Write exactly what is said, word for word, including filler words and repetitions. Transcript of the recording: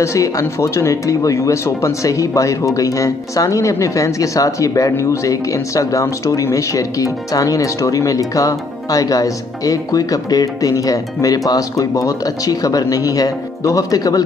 से अनफॉर्चुनेटली वो US open से ही बाहर हो गई हैं। सानिया ने अपने फैंस के साथ ये बैड न्यूज़ एक इंस्टाग्राम स्टोरी में शेयर की। सानिया ने स्टोरी में लिखा, हाय गाइस, एक क्विक अपडेट देनी है, मेरे पास कोई बहुत अच्छी खबर नहीं है। दो हफ्ते कबल।